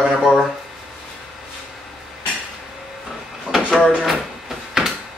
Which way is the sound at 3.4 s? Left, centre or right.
Centre.